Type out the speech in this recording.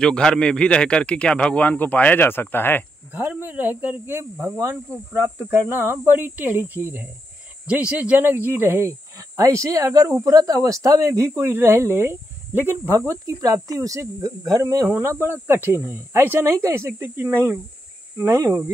जो घर में भी रह करके क्या भगवान को पाया जा सकता है? घर में रह करके भगवान को प्राप्त करना बड़ी टेढ़ी खीर है। जैसे जनक जी रहे, ऐसे अगर उपरत अवस्था में भी कोई रह ले, लेकिन भगवत की प्राप्ति उसे घर में होना बड़ा कठिन है। ऐसा नहीं कह सकते कि नहीं होगी।